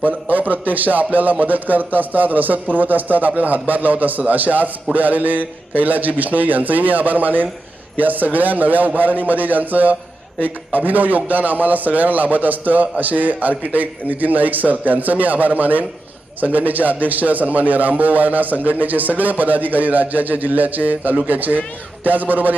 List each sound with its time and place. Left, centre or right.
0.0 s a man's voice: right